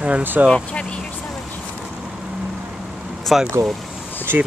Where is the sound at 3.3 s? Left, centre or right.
Centre.